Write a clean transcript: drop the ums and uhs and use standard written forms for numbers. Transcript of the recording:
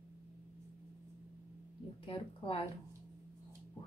Eu quero claro.